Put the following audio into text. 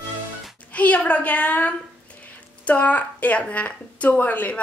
Heia vloggen! Da er det dårlig.